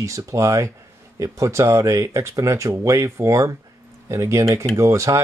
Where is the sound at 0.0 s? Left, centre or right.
Right.